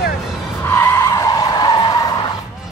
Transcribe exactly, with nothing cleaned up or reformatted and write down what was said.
(no speech)